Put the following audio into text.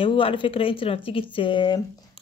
وعلى فكرة انت لما بتيجي.